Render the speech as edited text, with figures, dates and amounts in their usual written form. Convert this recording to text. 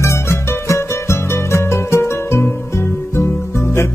Del